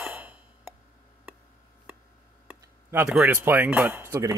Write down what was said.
Not the greatest playing, but still getting